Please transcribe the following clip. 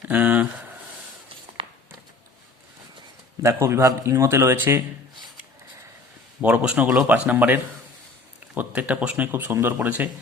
দেখো বিভাগ ইঙতে রয়েছে বড় প্রশ্নগুলো 5 নম্বরের, প্রত্যেকটা প্রশ্নই খুব সুন্দর পড়েছে।